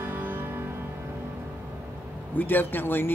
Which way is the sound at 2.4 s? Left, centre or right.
Left.